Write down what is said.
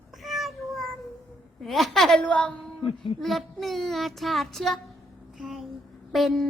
รวมเลือดเนื้อชาติเชื้อ ไทย เป็น